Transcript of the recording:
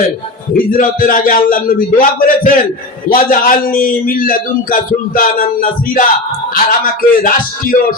হিজরতের আগে আল্লাহ নবী দোয়া করেছেন, ওয়াজআলনি মিল্লাদুনকা সুলতানান নাসিরা, আর আমাকে রাষ্ট্রীয়